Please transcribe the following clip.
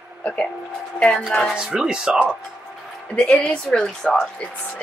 Okay, and then... It's really soft. It is really soft.